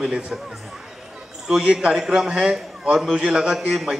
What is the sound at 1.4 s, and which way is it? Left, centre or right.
A man's voice, centre.